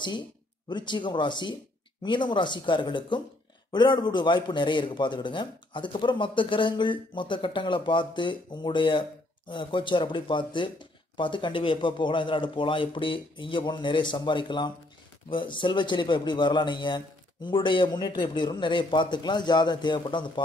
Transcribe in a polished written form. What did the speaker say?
விருச்சிகம் ராசி, மீனம் ராசிக்காரர்களுக்கும் வெளிநாடு போகக்கூடிய வாய்ப்பு நிறைய இருக்குது, பார்த்துக்கிடுங்க. அதுக்கப்புறம் மற்ற கிரகங்கள் மற்ற கட்டங்களை பார்த்து உங்களுடைய கோச்சார் அப்படி பார்த்து பார்த்து கண்டிப்பாக எப்போ போகலாம், எந்த நாடு போகலாம், எப்படி இங்கே போனால் நிறைய சம்பாதிக்கலாம், செல்வ செழிப்பை எப்படி வரலாம், நீங்கள் உங்களுடைய முன்னேற்றம் எப்படி இருக்கும்னு நிறைய பார்த்துக்கலாம். ஜாதகம் தேவைப்பட்டால் அந்த.